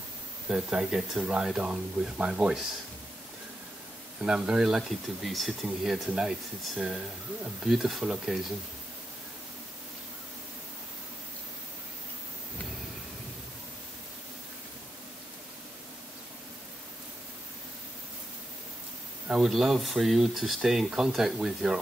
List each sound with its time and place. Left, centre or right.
0.5 s speech: centre
4.2 s speech: centre
19.2 s speech: centre